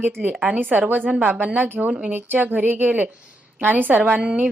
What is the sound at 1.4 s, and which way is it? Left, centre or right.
A woman's voice, right.